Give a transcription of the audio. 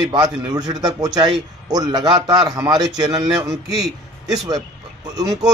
बात यूनिवर्सिटी तक पहुंचाई और लगातार हमारे चैनल ने उनको।